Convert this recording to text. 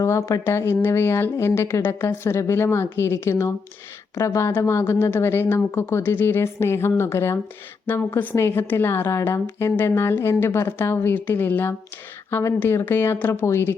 കറുവാപ്പട്ട എന്നിവയാൽ എന്റെ കിടക്ക സുരഭിലമാക്കിയിരിക്കുന്നു. പ്രഭാതമാകുന്നതുവരെ നമുക്ക് കൊതിതീരെ സ്നേഹം നുകരാം. നമുക്ക് സ്നേഹത്തിൽ ആറാടാം. എന്തെന്നാൽ എന്റെ ഭർത്താവ് വീട്ടിലില്ല, അവൻ ദീർഘയാത്ര പോയിരിക്കുന്നു.